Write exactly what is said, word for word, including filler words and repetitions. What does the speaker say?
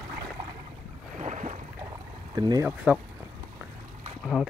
ទនេអុកសុក។